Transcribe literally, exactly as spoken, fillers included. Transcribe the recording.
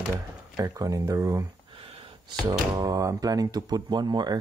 The aircon in the room. So I'm planning to put one more aircon.